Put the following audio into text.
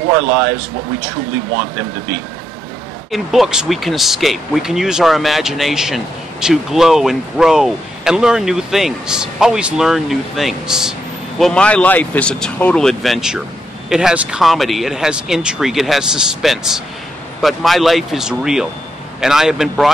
Our lives what we truly want them to be. In books, we can escape. We can use our imagination to glow and grow and learn new things. Always learn new things. Well, my life is a total adventure. It has comedy, it has intrigue, it has suspense. But my life is real, and I have been brought